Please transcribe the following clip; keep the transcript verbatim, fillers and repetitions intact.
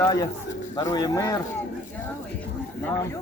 Дарує мир нам.